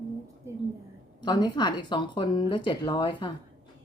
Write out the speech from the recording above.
ตอนนี้ขาดอีกสองคนได้700ค่ะ